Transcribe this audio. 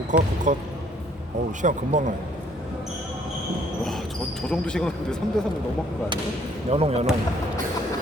컷, good 컷. 어우, 시간 금방 가네. 와, 저 정도 시간인데 3대3은 너무한 거 아니에요? 연홍, 연홍.